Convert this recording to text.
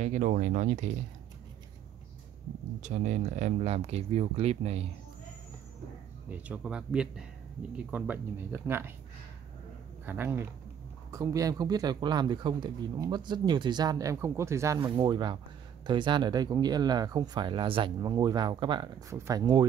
Cái đồ này nó như thế, cho nên là em làm cái video clip này để cho các bác biết những cái con bệnh như này rất ngại. Khả năng này không biết, em không biết là có làm được không, tại vì nó mất rất nhiều thời gian, em không có thời gian mà ngồi vào. Thời gian ở đây có nghĩa là không phải là rảnh mà ngồi vào, các bạn phải ngồi.